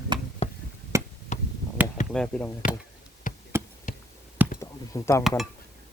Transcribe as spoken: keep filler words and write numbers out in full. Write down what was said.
เอาเลยหักแรกพี่น้องครับผม ตามตามกัน